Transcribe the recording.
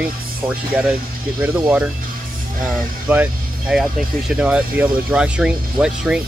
Of course, you got to get rid of the water. But hey, I think we should be able to dry shrink, wet shrink.